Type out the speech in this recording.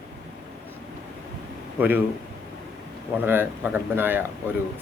ഒരു വളരെ പ്രഗത്ഭനായ ഒരു